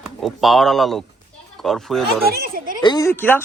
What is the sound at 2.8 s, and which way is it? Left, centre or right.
Speech, centre.